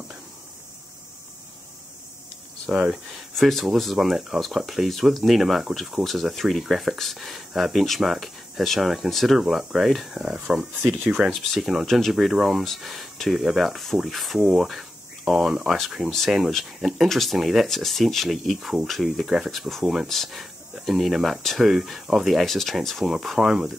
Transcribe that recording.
So, first of all, this is one that I was quite pleased with. Nenamark, which of course is a 3D graphics benchmark, has shown a considerable upgrade from 32 frames per second on Gingerbread ROMs to about 44 on Ice Cream Sandwich. And interestingly, that's essentially equal to the graphics performance in Nenamark 2 of the Asus Transformer Prime with